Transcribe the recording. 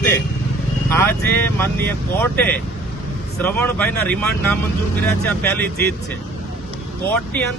આજે માનનીય કોર્ટે શ્રવણભાઈના રિમાન્ડ નામંજૂર કર્યા છે. આ પહેલી જીત છે. કોર્ટની અંદર.